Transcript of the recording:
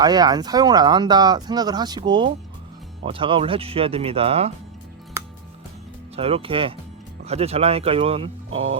아예 사용을 안 한다 생각을 하시고 작업을 해 주셔야 됩니다. 자, 이렇게 가지를 잘라니까 이런